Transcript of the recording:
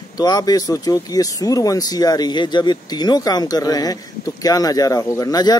तो आप ये सोचो कि ये सूर्यवंशी आ रही है, जब ये तीनों काम कर रहे हैं तो क्या नजारा होगा। नजारा।